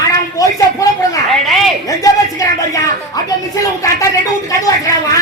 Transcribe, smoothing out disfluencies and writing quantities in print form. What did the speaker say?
ஆனா உன் போயிச்சா புறப்படுங்க. டேய், டேய். எங்க வச்சுக்கிறான் பாருங்க. அப்படியே மிஷின்ல விட்டு அத்தா ரெண்டு வீட்டு கது வச்சுக்கிறான்.